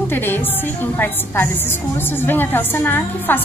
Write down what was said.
Interesse em participar desses cursos, venha até o Senac e faça.